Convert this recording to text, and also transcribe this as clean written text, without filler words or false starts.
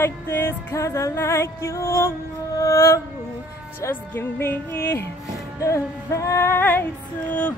Like this 'cause I like you. Just give me the right to.